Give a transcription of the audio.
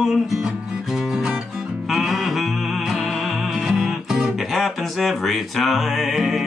It happens every time.